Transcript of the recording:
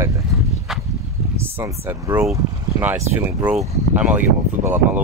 Sunset, bro. Nice feeling, bro. Ajmo malo igramo fudbala malo.